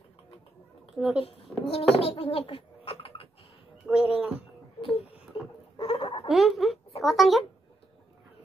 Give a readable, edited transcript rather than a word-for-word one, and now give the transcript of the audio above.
Hinihinay pa niya ko. Guwiri nga. Kotong yun.